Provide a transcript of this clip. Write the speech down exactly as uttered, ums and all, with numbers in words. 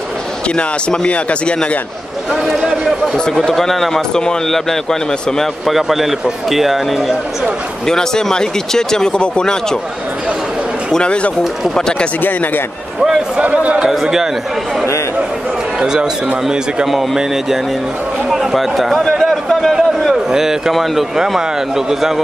Kinasimamia kazi gani na gani? Kutokana na masomo labda nilikuwa nimesomea mpaka pale nilipofikia nini. Ndio nasema hiki cheti ambacho kwamba uko nacho unaweza kupata kazi gani na gani? Kazi gani? Eh. Kazi ya usimamizi kama umeneja nini pata. Eh, kama ndugu kama ndugu zangu.